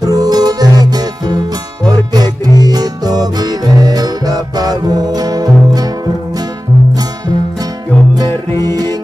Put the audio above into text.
Cruz de Jesús, porque Cristo mi deuda pagó. Yo me rindo.